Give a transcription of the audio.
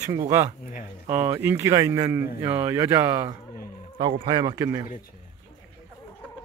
친구가 예, 인기가 있는 여자라고 봐야 맞겠네요. 그렇죠.